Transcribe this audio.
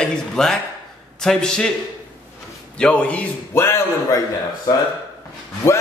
He's black type shit. Yo, he's wildin' right now, son.